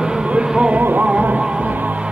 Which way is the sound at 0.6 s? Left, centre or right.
Right.